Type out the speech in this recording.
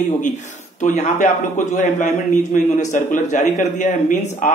होगी। तो यहाँ पे आप लोग को जो है एम्प्लॉयमेंट न्यूज में इन्होंने सर्कुलर जारी कर दिया है। मींस।